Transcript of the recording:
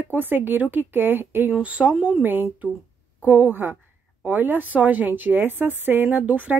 Conseguir o que quer em um só momento. Corra! Olha só, gente, essa cena do